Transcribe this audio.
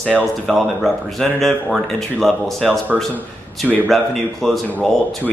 Sales development representative or an entry-level salesperson to a revenue closing role to